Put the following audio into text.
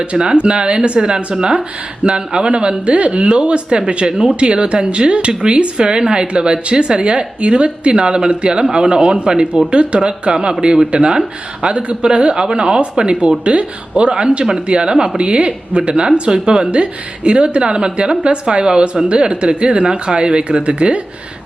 வச்சு நான் என்ன செய்தேன்னு சொன்னால், நான் அவனை வந்து lowest temperature 175 decrease ஃபெரன்ஹைட்டில் வச்சு சரியாக 24 மணித்தியாலம் அவனை ஆன் பண்ணி போட்டு திறக்காமல் அப்படியே விட்டேன் நான். அதுக்கு பிறகு அவனை ஆஃப் பண்ணி போட்டு ஒரு 5 மணித்தியாலம் அப்படியே விட்டேன் நான். ஸோ இப்போ வந்து 24 மணித்தியாலம் ப்ளஸ் 5 ஹவர்ஸ் வந்து எடுத்திருக்கு இது நான் காய வைக்கிறதுக்கு.